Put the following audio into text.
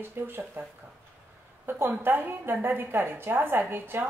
देऊ शकतात का? तर कोणताही दंडाधिकारी ज्या जागेच्या.